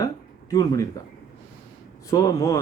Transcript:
Tune பண்ணியிருக்கா. So.